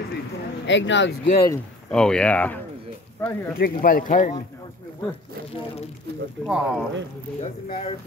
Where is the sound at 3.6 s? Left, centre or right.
Left.